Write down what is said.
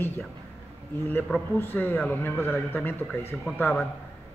Y le propuse a los miembros del ayuntamiento que ahí se encontraban.